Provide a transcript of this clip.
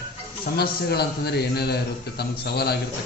ಸಮಸ್ಯೆಗಳಂತಂದರೆ ಏನೆಲ್ಲ ಇರುತ್ತೆ ತಮ್ಗೆ ಸವಾಲಾಗಿರ್ತಕ್ಕ?